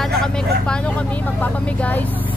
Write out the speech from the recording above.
Na kami kung paano kami magpapamigay.